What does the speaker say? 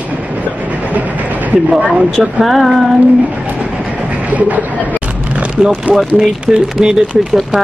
Diba? Oh, Japan. Look what made it to Japan.